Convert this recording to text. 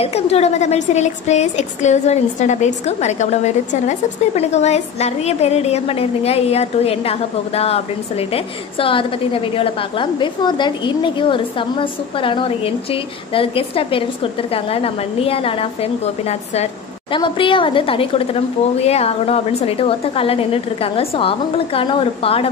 Welcome to நம்ம Tamil serial express exclusive and instant அப்டேட்ஸ்க்கு மறக்காம நம்ம யூடியூப் சேனலை சப்ஸ்கிரைப் பண்ணிக்கோங்க. நிறைய பேர் டிஎம் பண்ணியிருந்தீங்க ER2 end ஆக போகுதா அப்படின்னு சொல்லிட்டு. ஸோ அதை பற்றி இந்த வீடியோவில் பார்க்கலாம். பிஃபோர் that இன்றைக்கி ஒரு செம்ம சூப்பரான ஒரு என்ட்ரி, அதாவது கெஸ்ட் அப்பியரன்ஸ் கொடுத்துருக்காங்க நம்ம நீயா நானா ஃபேம் கோபிநாத் சார். நம்ம பிரியா வந்து தனி கொடுத்தனம் போயே ஆகணும் அப்படின்னு சொல்லிட்டு ஒத்த காலில் நின்றுட்டு இருக்காங்க. ஸோ அவங்களுக்கான ஒரு பாடம்.